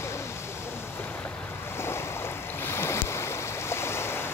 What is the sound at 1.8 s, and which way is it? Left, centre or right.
Boat, left.